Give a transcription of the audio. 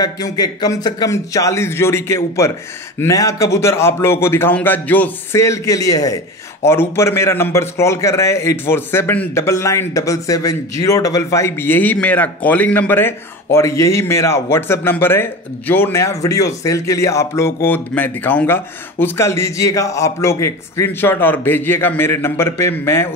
क्योंकि कम से कम 40 जोड़ी के ऊपर नया कबूतर आप लोगों को दिखाऊंगा जो सेल के लिए है। और ऊपर मेरा नंबर स्क्रॉल कर रहा है 8479977055, यही मेरा कॉलिंग नंबर है और यही मेरा व्हाट्सएप नंबर है। जो नया वीडियो सेल के लिए आप लोगों को मैं दिखाऊंगा उसका लीजिएगा आप लोग एक स्क्रीनशॉट और भेजिएगा मेरे नंबर पे, मैं।